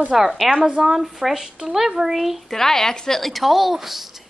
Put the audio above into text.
Was our Amazon Fresh delivery. Did I accidentally toast?